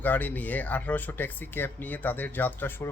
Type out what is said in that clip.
গাড়ি নিয়ে 1800 taxi cab নিয়ে তাদের যাত্রা শুরু।